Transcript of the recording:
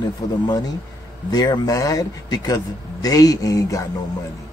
it for the money. They're mad because they ain't got no money.